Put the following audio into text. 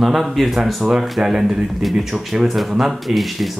Bunlardan bir tanesi olarak değerlendirildiği birçok çevre tarafından HTC.